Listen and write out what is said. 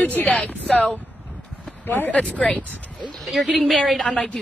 Today, so what? That's great. You're getting married on my due.